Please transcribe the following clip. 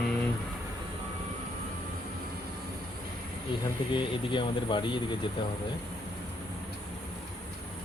এখান থেকে এদিকে আমাদের বাড়ি, এদিকে যেতে হবে।